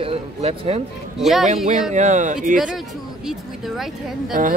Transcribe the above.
Left hand? Yeah. It's better to eat with the right hand than